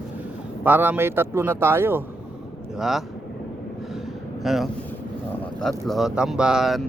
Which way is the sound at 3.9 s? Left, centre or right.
Centre.